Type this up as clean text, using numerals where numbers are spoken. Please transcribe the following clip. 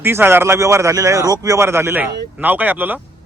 30,000ला व्यवहार झालेला आहे, रोख व्यवहार झालेला आहे. नाव काय आपल्याला?